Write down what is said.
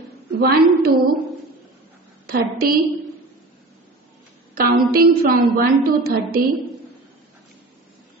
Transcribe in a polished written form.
1 to 30, counting from 1 to 30.